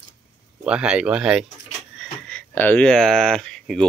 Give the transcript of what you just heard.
Quá hay, quá hay. Ở.